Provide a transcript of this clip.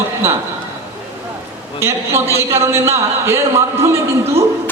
না, একমত এই কারণে না, এর মাধ্যমে কিন্তু।